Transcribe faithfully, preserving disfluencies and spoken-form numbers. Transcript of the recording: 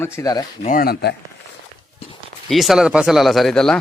ಒಣಗಿಸಿದ್ದಾರೆ, ನೋಡೋಣಂತೆ. ಈ ಸಲದ ಫಸಲಲ್ಲ ಸರ್ ಇದೆಲ್ಲ?